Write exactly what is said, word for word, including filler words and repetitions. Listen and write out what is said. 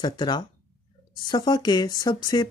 सत्रह। सफ़ा के सबसे।